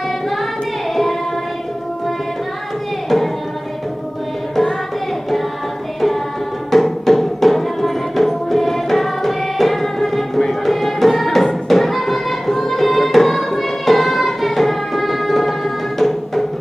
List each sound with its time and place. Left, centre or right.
6.7 s music: centre